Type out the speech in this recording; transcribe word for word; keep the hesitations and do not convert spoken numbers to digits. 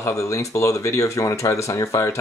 I'll have the links below the video if you want to try this on your Fire